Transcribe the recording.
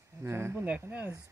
Tinha um boneco, né? As